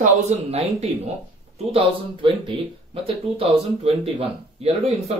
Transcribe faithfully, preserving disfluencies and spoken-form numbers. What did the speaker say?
Thousand nineteen, two thousand twenty ಮತ್ತೆ two thousand twenty one ಎರಡು.